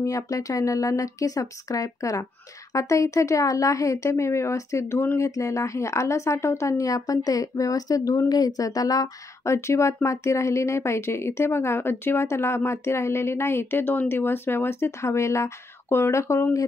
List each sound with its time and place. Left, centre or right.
0.0 s a woman's voice: left